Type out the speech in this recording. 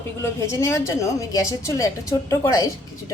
কপিগুলো ভেজে নেওয়ার জন্য আমি গ্যাসের চুলে একটা ছোট্ট কড়াই কিছুটা।